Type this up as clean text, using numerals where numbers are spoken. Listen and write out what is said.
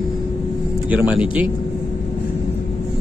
Γερμανική.